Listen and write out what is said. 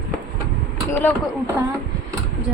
এগুলো উঠান।